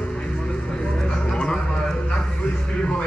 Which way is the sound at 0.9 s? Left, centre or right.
Centre.